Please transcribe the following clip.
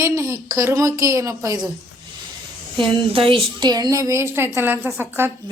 ಏನು ಕರ್ಮಕ್ಕೆ ಏನಪ್ಪ ಇದು, ಎಂಥ ಇಷ್ಟು ಎಣ್ಣೆ ವೇಸ್ಟ್ ಆಯ್ತಲ್ಲ ಅಂತ ಸಖತ್.